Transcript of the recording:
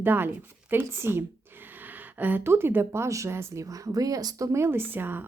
Далі, тельці. Тут іде паж жезлів. Ви стомилися.